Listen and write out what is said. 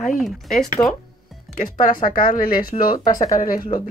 Ahí, esto, que es para sacarle el slot,